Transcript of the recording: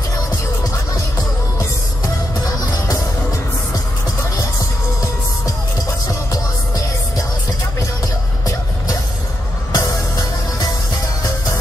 On you, my money rules, my money rules, money and shoes. Watching my boss, yes, dollars are dropping on you, you, you.